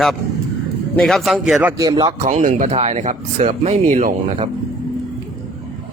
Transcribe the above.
ครับ นี่ครับสังเกตว่าเกมล็อกของหนึ่งประทายนะครับ เสิร์ฟไม่มีลงนะครับ